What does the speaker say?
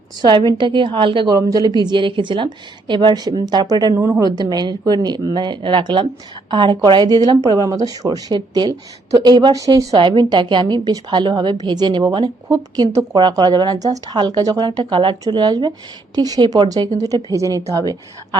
সয়াবিনটাকে হালকা গরম জলে ভিজিয়ে রেখেছিলাম। এবার তারপর এটা নুন হলুদ দিয়ে ম্যারিনেট করে মানে রাখলাম। আর কড়াই দিয়ে দিলাম পরিমাণ মতো সর্ষের তেল। তো এইবার সেই সয়াবিনটাকে আমি বেশ ভালোভাবে ভেজে নেব, মানে খুব কিন্তু কড়া করা যাবে না, জাস্ট হালকা যখন একটা কালার চলে আসবে ঠিক সেই পর্যায়ে কিন্তু এটা ভেজে নিতে হবে। আর